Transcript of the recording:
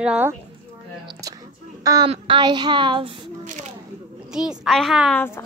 At all. I have these. I have.